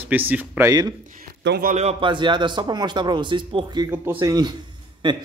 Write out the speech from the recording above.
Específico para ele. Então valeu, rapaziada, só para mostrar para vocês por que que eu tô sem.